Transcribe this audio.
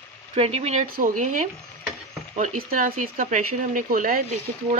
20 minutes हो गए हैं और इस तरह से इसका प्रेशर हमने खोला है। देखिए थोड़ा।